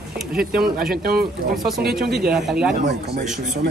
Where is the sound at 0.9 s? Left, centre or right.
Right.